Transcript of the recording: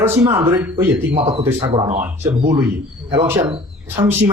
Sima andore oye thik moto protistha gora noi, se bhul oye. Ebong se sima.